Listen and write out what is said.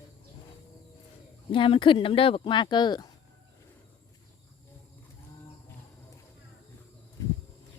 ยายมันขึ้นน้ำเด้อบักมาเกอร์